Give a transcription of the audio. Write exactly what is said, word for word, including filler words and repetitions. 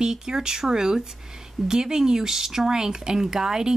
Speak your truth, giving you strength and guiding.